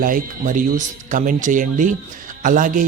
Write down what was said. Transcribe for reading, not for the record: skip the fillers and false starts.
Like మరియు comment చేయండి. అలాగే.